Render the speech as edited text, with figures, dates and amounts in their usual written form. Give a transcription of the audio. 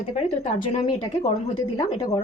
পারে, তো তার জন্য আমি এটাকে গরম হতে দিলাম। এটা গরম।